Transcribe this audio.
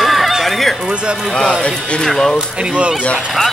Got it here. What does that move called? Any lows. Any lows. Yeah.